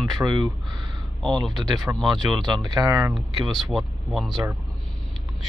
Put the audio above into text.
Through all of the different modules on the car and give us what ones are.